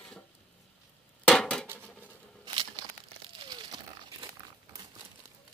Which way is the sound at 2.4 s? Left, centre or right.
Right.